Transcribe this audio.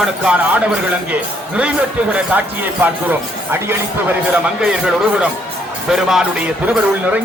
ஆடவர்கள் அங்கே நிறைவேற்றுகிற காட்சியை பார்க்கிறோம். அடியடித்து வருகிற மங்கையர்கள் ஒருபுறம், பெருமானுடைய திருவருள்.